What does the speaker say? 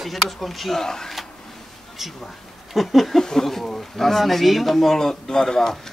Že to skončí 3-2. Já nevím. To mohlo 2-2.